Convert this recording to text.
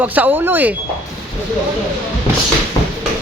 Huwag sa ulo eh.